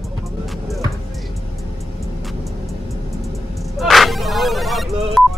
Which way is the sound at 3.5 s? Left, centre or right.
Centre.